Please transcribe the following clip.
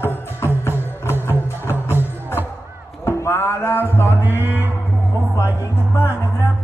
มาแล้วตอนนี้ ของฝ่ายหญิงกันบ้างนะครับ